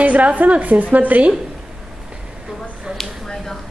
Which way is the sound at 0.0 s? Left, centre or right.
Right.